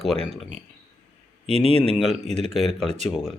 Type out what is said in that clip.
പറയാൻ തുടങ്ങി. ഇനിയും നിങ്ങൾ ഇതിൽ കയറി കളിച്ചു പോകരുത്.